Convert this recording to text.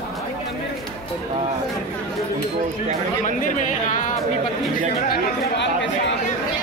मंदिर में अपनी पत्नी सीता केजरीवाल के साथ।